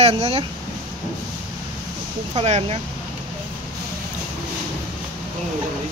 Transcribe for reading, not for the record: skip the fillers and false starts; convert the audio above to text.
Đèn ra nhé. Cũng phát đèn nhé.